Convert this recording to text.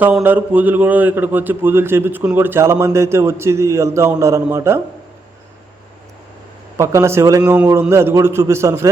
ఉన్నారు. పూజలు కూడా ఇక్కడికి వచ్చి పూజలు చేయించుకుని కూడా చాలా మంది అయితే వచ్చి వెళ్తూ ఉన్నారు అనమాట. పక్కన శివలింగం కూడా ఉంది, అది కూడా చూపిస్తాను ఫ్రెండ్స్.